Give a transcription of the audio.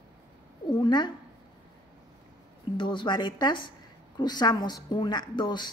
Una, dos varetas, cruzamos una, dos,